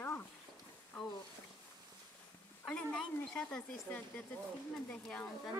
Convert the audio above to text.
Ja. Oh. Alle nein, schau, das ist der filmen daher und dann.